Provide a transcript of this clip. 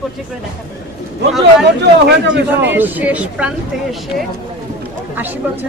জীবনের শেষ প্রান্তে এসে 80 বছর।